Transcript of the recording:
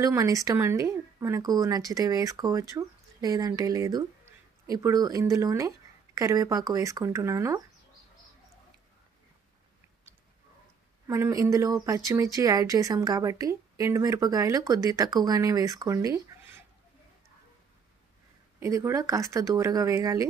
మన ఇష్టం అండి, మనకు నచ్చితే వేసుకోవచ్చు, లేదంటే లేదు. ఇప్పుడు ఇందులోనే కరివేపాకు వేసుకుంటున్నాను. మనం ఇందులో పచ్చిమిర్చి యాడ్ చేసాం కాబట్టి ఎండుమిరపకాయలు కొద్ది తక్కువగానే వేసుకోండి. ఇది కూడా కాస్త దూరగా వేగాలి.